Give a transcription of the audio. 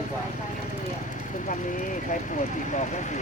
ขึ้นพันนี้ใครปวดติดบอกก็สิ